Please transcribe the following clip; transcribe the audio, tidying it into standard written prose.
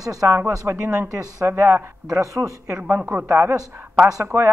Anglas, vadinantis save drąsus ir bankrutavęs, pasakoja.